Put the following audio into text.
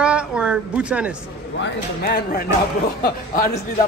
Or Boots Ennis? Ryan's the man right now, bro. Honestly, that.